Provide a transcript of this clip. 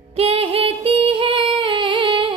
कहती है।